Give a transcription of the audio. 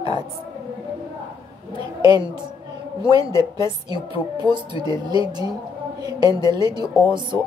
And when the person you propose to the lady and the lady also